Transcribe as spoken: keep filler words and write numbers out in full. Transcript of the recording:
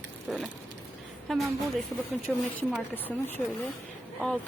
Böyle. Hemen burada ise bakın Çömlekçi markasının şöyle altı.